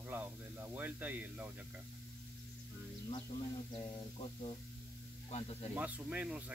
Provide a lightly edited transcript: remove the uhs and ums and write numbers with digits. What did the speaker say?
Lados, de la vuelta y el lado de acá. Y más o menos el costo, ¿cuánto sería? Más o menos.